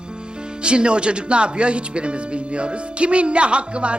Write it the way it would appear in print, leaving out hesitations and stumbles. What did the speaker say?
Şimdi o çocuk ne yapıyor hiçbirimiz bilmiyoruz. Kimin ne hakkı var?